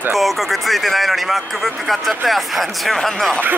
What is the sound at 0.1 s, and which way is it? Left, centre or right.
Speech, centre.